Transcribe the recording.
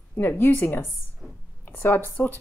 Using us. So I've sort of